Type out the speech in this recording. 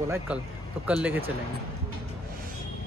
बोला है कल, तो कल लेके चलेंगे।